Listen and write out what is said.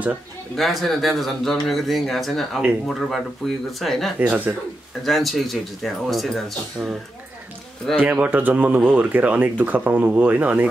गएको छैन, त्यहाँ त झन् जन्मेको थिएँ, गएको छैन। अब मोटर बाटो पुगेको छ होइन। ए हजुर। जान्छु एकचोटि त्यहाँ, अवश्य जान्छु। त्यहाँबाट जन्मनुभयो, हुर्केर अनेक दुःख पाउनुभयो होइन, अनेक।